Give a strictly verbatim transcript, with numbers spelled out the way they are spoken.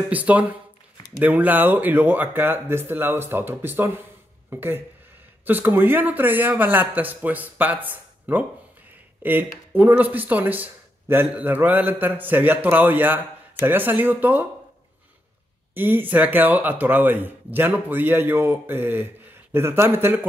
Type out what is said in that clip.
Pistón de un lado y luego acá de este lado está otro pistón. Ok. Entonces, como yo ya no traía balatas, pues pads, ¿no? Eh, uno de los pistones de la rueda delantera se había atorado ya, se había salido todo y se había quedado atorado ahí. Ya no podía yo, eh, le trataba de meterle.